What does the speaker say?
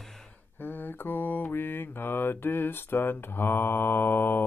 Echoing a distant howl.